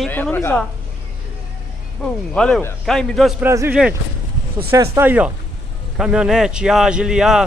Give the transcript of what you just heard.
Economizar. Bom, valeu. KM2 Brasil, gente. Sucesso tá aí, ó. Caminhonete A, GLA,